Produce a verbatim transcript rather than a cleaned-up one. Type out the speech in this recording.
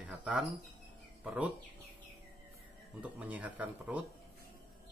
Kesehatan perut, untuk menyehatkan perut.